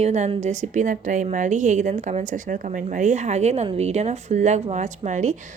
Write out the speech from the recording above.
ನೀವು ನನ್ನ ರೆಸಿಪಿನ ಟ್ರೈ ಮಾಡಿ ಹೇಗಿದೆ ಅಂತ ಕಮೆಂಟ್ ಸೆಕ್ಷನಲ್ಲಿ ಕಮೆಂಟ್ ಮಾಡಿ. ಹಾಗೆ ನನ್ನ ವೀಡಿಯೋನ ಫುಲ್ಲಾಗಿ ವಾಚ್ ಮಾಡಿ.